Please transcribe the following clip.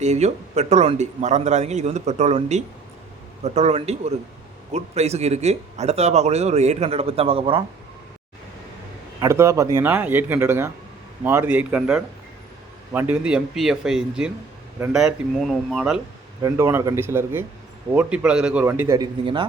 ஏவியோ petrol வண்டி, மறந்துடாதீங்க. இது வந்து பெட்ரோல் வண்டி. பெட்ரோல் வண்டி ஒரு குட் ப்ரைஸுக்கு இருக்குது. அடுத்ததாக பார்க்கக்கூடியது ஒரு 800 பற்றி தான் பார்க்க போகிறோம். அடுத்ததாக பார்த்தீங்கன்னா 800ங்க. மாருதி 800 வண்டி வந்து MPFI engine, 2003 model, ரெண்டு ஓனர் கண்டிஷனில் இருக்குது. ஓட்டி பழகுறதுக்கு ஒரு வண்டி தேடி இருந்தீங்கன்னா.